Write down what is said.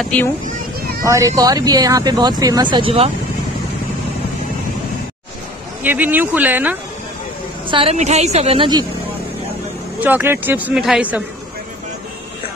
आती हूँ। और एक और भी है यहाँ पे बहुत फेमस अजवा, ये भी न्यू खुला है ना। सारा मिठाई सब है ना जी, चॉकलेट चिप्स मिठाई सब।